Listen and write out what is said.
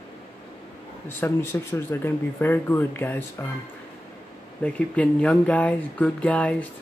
The 76ers, they're going to be very good, guys. They keep getting young guys, good guys.